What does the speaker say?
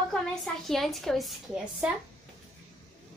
Vou começar aqui antes que eu esqueça.